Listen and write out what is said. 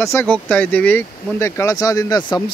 ಕಳಸಕ್ಕೆ ಹೋಗ್ತಾ ಇದ್ದೀವಿ. ಮುಂದೆ ಕಳಸದಿಂದ.